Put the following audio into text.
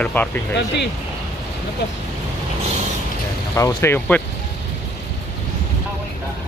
Parking guys. Yan, nakahuste yung puwet.